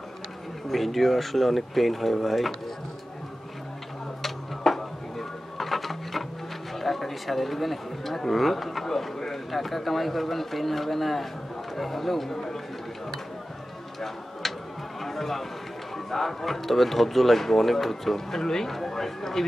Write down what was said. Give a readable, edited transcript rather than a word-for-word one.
Video আসলে অনেক pain হয় ভাই। টাকা কি সারে দিবে নাকি? হুম, টাকা কামাই করবেন, পেন হবে না হলেও। তবে ধৈর্য লাগবে, অনেক ধৈর্য।